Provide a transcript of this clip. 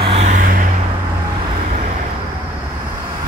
(no speech)